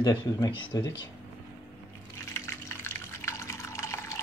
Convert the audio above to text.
De süzmek istedik.